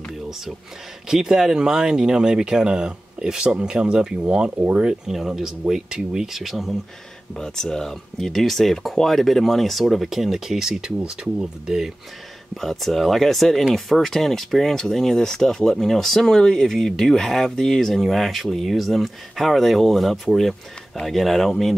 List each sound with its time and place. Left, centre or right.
1.0 s speech: centre
4.6 s speech: right
4.8 s speech: centre
7.3 s speech: centre
11.0 s speech: centre
12.5 s speech: centre